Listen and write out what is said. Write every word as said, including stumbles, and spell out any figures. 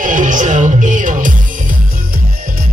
So, Gale.